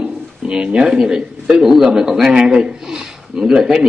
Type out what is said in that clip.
Nhớ như vậy, tứ thủ gồm là còn có hai thôi, là khái niệm.